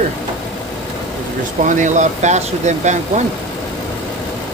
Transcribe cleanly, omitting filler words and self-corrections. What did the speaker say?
It's responding a lot faster than bank 1.